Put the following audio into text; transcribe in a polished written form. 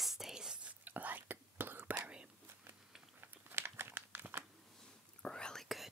This tastes like blueberry. Really good.